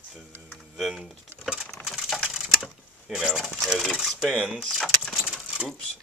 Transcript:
Then, you know, as it spins, oops.